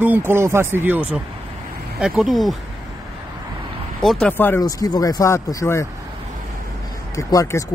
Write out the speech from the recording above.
Furuncolo fastidioso. Ecco, tu, oltre a fare lo schifo che hai fatto, cioè che qualche